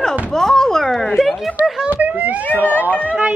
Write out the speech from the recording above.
What a baller. Thank you for helping me. This is so awesome.